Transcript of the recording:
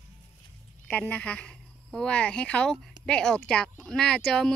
กันนะคะ เพราะว่าให้เขาได้ออกจากหน้าจอมือ